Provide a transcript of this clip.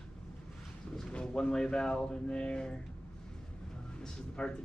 So there's a little one-way valve in there. This is the part that